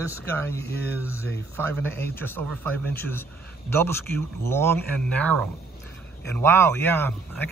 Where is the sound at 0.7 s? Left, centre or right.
Left.